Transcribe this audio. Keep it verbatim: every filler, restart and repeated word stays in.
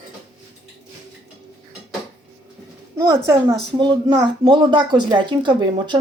Ну, а це в нас молода, молода козлятінка вимочена.